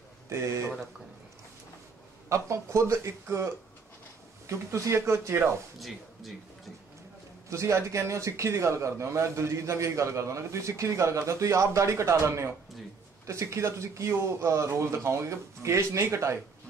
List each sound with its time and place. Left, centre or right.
2.2 s a man's voice: right
5.8 s speech: centre
7.4 s a man's voice: right